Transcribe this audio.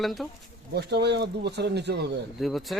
বলেন তো? বয়সটা ভাই আমার 2 বছরের নিচে হবে। 2 বছরের।